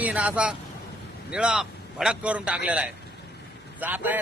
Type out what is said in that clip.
ना असा निळा भडक करून टाकलेला आहे. जात आहे.